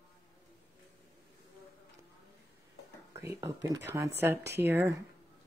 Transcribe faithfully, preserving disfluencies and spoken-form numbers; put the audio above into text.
Great open concept here.